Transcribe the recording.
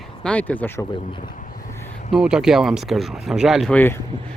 Знаєте, за що ви вмерли? Ну, так я вам скажу. На жаль, ви.